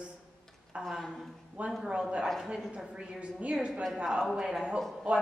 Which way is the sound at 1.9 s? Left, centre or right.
Right.